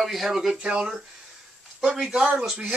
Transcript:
We have a good calendar. But regardless, we